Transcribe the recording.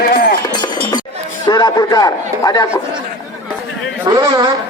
सोलापूरकर आणि.